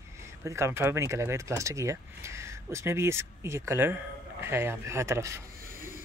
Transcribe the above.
बल्कि carbon fibre भी नहीं कलर, ये तो प्लास्टिक ही है, उसमें भी ये कलर है यहाँ पे हर तरफ।